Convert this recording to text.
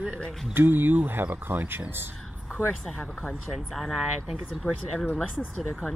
Do you have a conscience? Of course I have a conscience, and I think it's important everyone listens to their conscience.